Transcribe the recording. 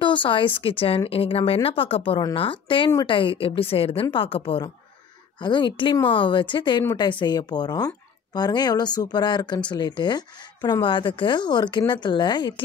To Sai's kitchen. இன்றைக்கி நம்ம என்ன பார்க்க போகிறோம்னா தேன் மிட்டாய் எப்படி செய்கிறதுன்னு பார்க்க போகிறோம். அதுவும் இட்லி மாவு வச்சு தேன் மிட்டாய் செய்ய போகிறோம். பாருங்கள் எவ்வளோ சூப்பராக இருக்குன்னு சொல்லிட்டு. இப்போ நம்ம அதுக்கு ஒரு கிண்ணத்தில் இட்லி